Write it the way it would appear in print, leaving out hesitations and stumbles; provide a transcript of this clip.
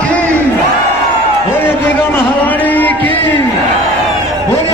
की, बोले दुर्गा महारानी की, बोले।